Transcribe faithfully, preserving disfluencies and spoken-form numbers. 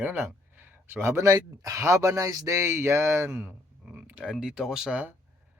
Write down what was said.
Ganun lang. So have a nice, have a nice day. Yan. Andito ako sa